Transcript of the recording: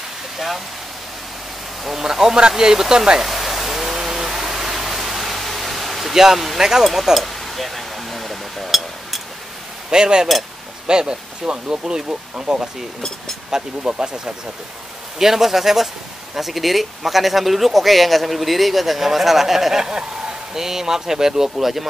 Sejam. Oh, merak dia di beton, Pak ya? Sejam. Naik apa motor? Ya, naik motor. Ini ada motor. Bayar, bayar, bayar. Bayar, bayar. Kasih uang 20 Ibu. Angpau kasih ini. 4 Ibu, Bapak saya 1 1. Gimana, Bos? Rasanya, Bos? Nasi Kediri, makannya sambil duduk oke ya, nggak sambil berdiri gue nggak masalah. Nih, maaf saya bayar 20 aja.